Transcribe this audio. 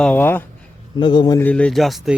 हवा नग म्हणलेले जास्त आहे.